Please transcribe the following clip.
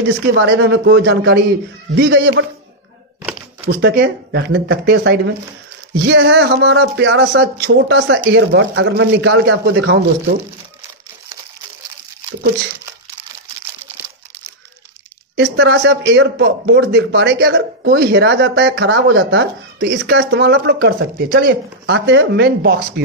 जिसके बारे में हमें कोई जानकारी दी गई है, बट पुस्तकें रखते हैं साइड में। यह है हमारा प्यारा सा छोटा सा ईयरबड। अगर मैं निकाल के आपको दिखाऊं दोस्तों तो कुछ इस तरह से आप एयरपोर्ट देख पा रहे हैं कि अगर कोई हेरा जाता है, खराब हो जाता है, तो इसका इस्तेमाल आप लोग कर सकते हैं। चलिए आते हैं मेन बॉक्स की।